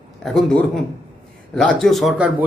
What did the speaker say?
এখন ধরুন রাজ্য সরকার।